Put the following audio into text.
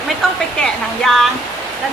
ไม่ต้องไปแกะหนังยาง